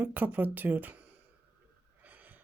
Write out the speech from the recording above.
Kapatıyorum.